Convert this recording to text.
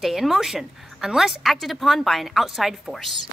Stay in motion, unless acted upon by an outside force.